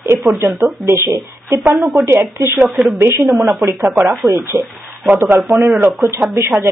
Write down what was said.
এ পর্যন্ত দেশে 53 কোটি 31 লক্ষেরও বেশি নমুনা পরীক্ষা করা হয়েছে। গতকাল 15 লক্ষ 26 হাজার।